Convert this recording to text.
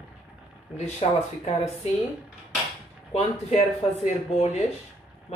Deixá-la ficar assim. Quando tiver a fazer bolhas,